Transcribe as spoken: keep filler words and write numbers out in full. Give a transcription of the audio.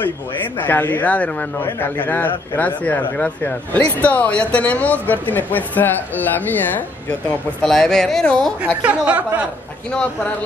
Buena, Calidad, eh. hermano, Buena, calidad. Calidad, Gracias, calidad. Gracias. Listo, ya tenemos. Bert tiene puesta la mía, yo tengo puesta la de Bert. Pero aquí no va a parar, aquí no va a parar.